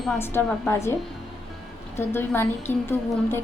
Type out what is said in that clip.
5টা বাজে। তো দুই মানিক কিন্তু ঘুম থেকে।